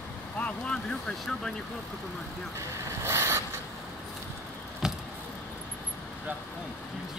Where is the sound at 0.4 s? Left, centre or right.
Centre.